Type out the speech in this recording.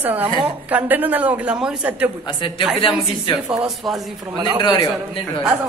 നമ്മ കണ്ടന്റ് നല്ല നോക്കില്ല, നമ്മ ഒരു സെറ്റപ്പ്. ആ setup നമുക്ക് ഇഷ്ടം. ഫവാസ് ഫാസി ഫ്രം ഒന്ന് intro അറിയോ? ഒന്ന് intro അറിയോ?